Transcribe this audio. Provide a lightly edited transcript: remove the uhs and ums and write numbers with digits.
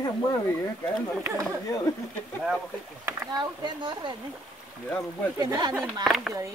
Se mueve y es caer, no le tengo miedo. No, usted no, René. Le damos vuelta. Usted no es animal, yo digo.